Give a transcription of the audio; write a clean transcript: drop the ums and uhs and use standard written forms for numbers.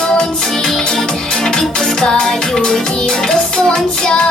Сонці, підпускаю їх до сонця.